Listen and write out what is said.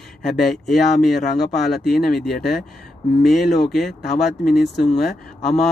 හැබැයි එයා මේ රඟපාලා තියෙන විදියට මේ ලෝකේ තවත් මිනිස්සුන්ව.